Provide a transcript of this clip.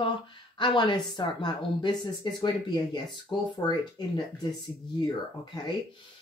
I want to start my own business. It's going to be a yes. Go for it in this year, okay?